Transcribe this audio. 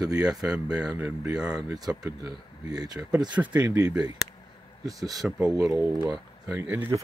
the FM band and beyond. It's up into VHF, but it's 15 dB. Just a simple little thing, and you can